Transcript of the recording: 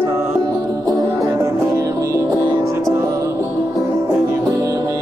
Tom? Can you hear me, Major Tom? Can you hear me?